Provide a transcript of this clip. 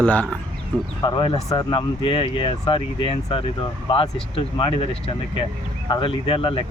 ಅಲ್ಲ. ಪರವಾಗಿಲ್ಲ ಸರ್, ನಮ್ದು ಸರ್ ಇದೇನು ಸರ್ ಇದು, ಬಾಸ್ ಇಷ್ಟು ಮಾಡಿದ್ದಾರೆ ಇಷ್ಟು ಜನಕ್ಕೆ, ಅದರಲ್ಲಿ ಇದೆಲ್ಲ ಲೆಕ್ಕ.